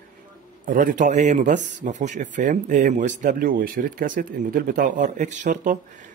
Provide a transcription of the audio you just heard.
الراديو بتاعه AM بس، ما فيهوش FM، AM و SW وشريط كاسيت. الموديل بتاعه RX شرطه.